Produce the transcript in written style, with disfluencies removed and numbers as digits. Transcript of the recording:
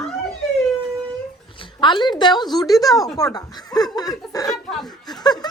আলির দেও, জুডি দেও কটা।